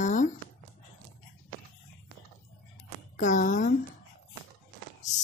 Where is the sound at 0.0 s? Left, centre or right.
Left.